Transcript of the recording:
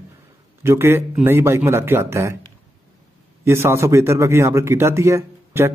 जो कि नई बाइक में लग के आता है। ये 775 रुपये की यहाँ पर किट आती है। चेक।